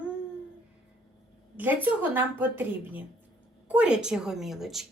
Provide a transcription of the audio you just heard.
Для цього нам потрібні курячі гомілочки.